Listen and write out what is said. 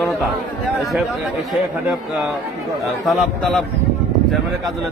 জনতা এসে এসে এখানে তালাব চেয়ারম্যানের কার্যালয়ে।